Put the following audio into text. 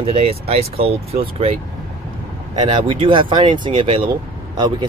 Today it's ice cold, feels great. And we do have financing available. We can